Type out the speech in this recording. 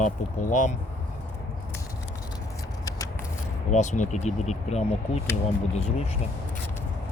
Напополам. У вас вони тоді будуть прямокутні, вам буде зручно.